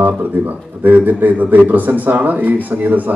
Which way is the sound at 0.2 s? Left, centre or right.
Right.